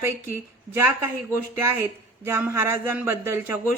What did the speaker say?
पैकी ज्या काही गोष्टी आहेत, ज्या महाराजांबद्दलच्या गोष्टी.